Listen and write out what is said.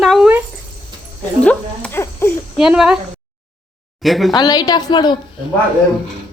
ನಾವು ಏನ್ವಾ? ಆ light off ಮಾಡು.